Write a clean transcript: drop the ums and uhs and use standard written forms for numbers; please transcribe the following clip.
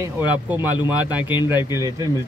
और आपको मालूमात आके इन ड्राइव के रिलेटेड मिलती।